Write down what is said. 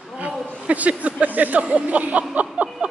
She's hit the wall.